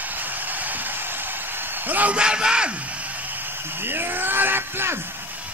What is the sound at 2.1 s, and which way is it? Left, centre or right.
Music, centre.